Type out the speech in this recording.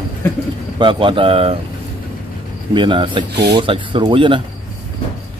បាទគាត់មានសាច់គោសាច់ស្រួយណា។